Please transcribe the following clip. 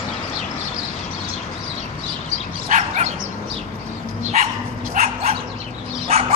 (no speech)